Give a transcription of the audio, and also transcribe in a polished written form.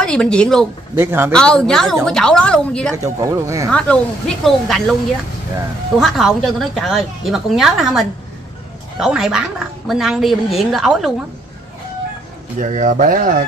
Đi bệnh viện luôn. Biết hả? Biết. Nhớ luôn cái chỗ đó luôn vậy đó. Cái chỗ cũ luôn ha. Hết luôn, biết luôn, gành luôn vậy đó. Tôi hết hồn cho tôi nói trời ơi, vậy mà con nhớ hả mình? Chỗ này bán đó, mình ăn đi bệnh viện đó ói luôn á. Giờ bé.